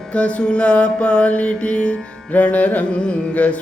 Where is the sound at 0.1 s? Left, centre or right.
Left.